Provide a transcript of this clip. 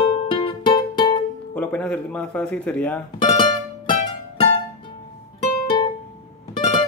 O lo pueden hacer más fácil, sería.